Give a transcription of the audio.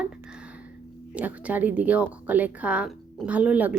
দেখো চারিদিকে অ লেখা, ভালো লাগলো।